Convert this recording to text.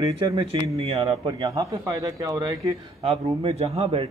में चेंज नहीं आ रहा। पर यहाँ पे फ़ायदा क्या हो रहा है कि आप रूम में जहाँ बैठे